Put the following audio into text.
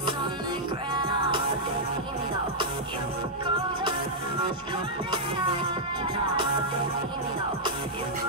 On the ground.